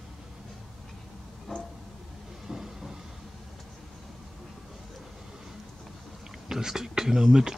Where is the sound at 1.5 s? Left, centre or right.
Centre.